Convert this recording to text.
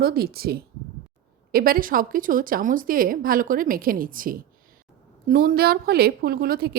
দিচ্ছি। এবারে সব কিছু চামচ দিয়ে ভালো করে মেখে নিচ্ছি। নুন দেওয়ার ফলে ফুলগুলো থেকে